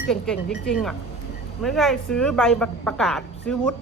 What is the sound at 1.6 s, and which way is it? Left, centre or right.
A woman's voice, centre.